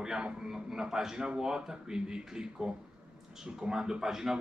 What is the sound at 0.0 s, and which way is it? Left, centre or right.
Speech, centre.